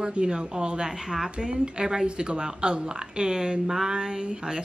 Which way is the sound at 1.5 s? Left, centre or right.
Right.